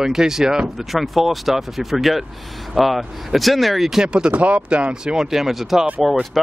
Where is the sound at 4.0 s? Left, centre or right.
Right.